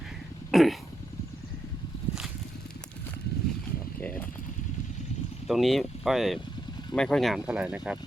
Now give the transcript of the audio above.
โอเค ตรงนี้อ้อยไม่ค่อยงามเท่าไหร่นะครับ